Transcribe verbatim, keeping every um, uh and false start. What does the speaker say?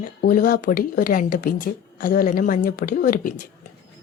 ഉലുവാപ്പൊടി ഒരു രണ്ട് പിഞ്ച്, അതുപോലെ തന്നെ മഞ്ഞൾപ്പൊടി ഒരു പിഞ്ച്.